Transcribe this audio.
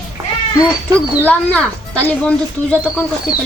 মুখ টুক ধুলাম না, তাহলে বন্ধু তুই যতক্ষণ করছিস।